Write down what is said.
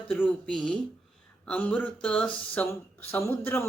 રૂપી અમૃત સમુદ્ર.